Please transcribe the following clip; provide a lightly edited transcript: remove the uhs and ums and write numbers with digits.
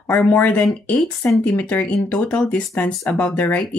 or more than 8 cm in total distance above the right